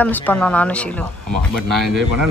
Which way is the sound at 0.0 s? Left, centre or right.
Centre.